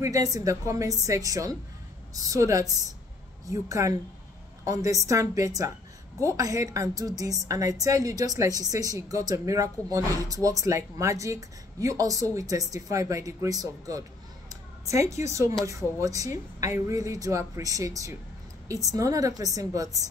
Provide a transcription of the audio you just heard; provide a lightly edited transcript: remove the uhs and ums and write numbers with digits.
Ingredients in the comment section so that you can understand better. Go ahead and do this, and I tell you, just like she said she got a miracle money, it works like magic. You also will testify by the grace of God. Thank you so much for watching. I really do appreciate you. It's none other person but